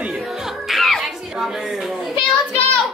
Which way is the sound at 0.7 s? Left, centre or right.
Centre.